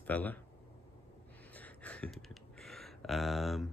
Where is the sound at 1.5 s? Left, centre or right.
Centre.